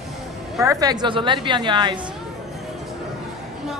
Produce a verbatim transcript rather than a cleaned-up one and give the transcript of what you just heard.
Perfect, Zozo. Let it be on your eyes. No.